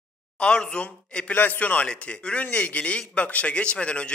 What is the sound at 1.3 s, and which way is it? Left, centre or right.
A man's voice, left.